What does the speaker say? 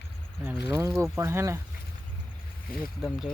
અને લુંગું પણ હે ને એકદમ.